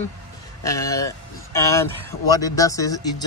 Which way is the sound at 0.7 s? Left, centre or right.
Centre.